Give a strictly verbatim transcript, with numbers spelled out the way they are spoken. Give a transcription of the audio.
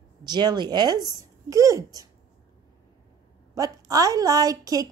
Jelly is good. But I like cake.